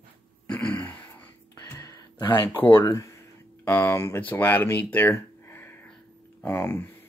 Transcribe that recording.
The hind quarter. It's a lot of meat there.